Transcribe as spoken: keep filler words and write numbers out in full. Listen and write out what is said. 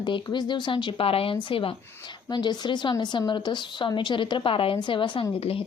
एकवीस दिवसांची पारायण सेवा म्हणजे श्री स्वामी समर्थ स्वामी चरित्र पारायण सेवा सांगितली आहे.